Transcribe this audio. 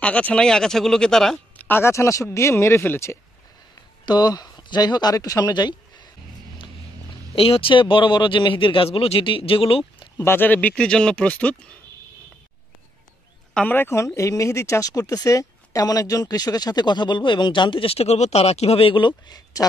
আগাছা নাই, আগাছাগুলোকে তারা আগাছানাশক দিয়ে মেরে ফেলেছে। তো যাই হোক, আর একটু সামনে যাই। এই হচ্ছে বড় বড় যে মেহেদির গাছগুলো, যেগুলো বাজারে বিক্রির জন্য প্রস্তুত। আমরা এখন এই মেহেদি চাষ করতেছে এমন একজন কৃষকের সাথে কথা বলবো এবং জানতে চেষ্টা করব তারা কিভাবে এগুলো চাষ।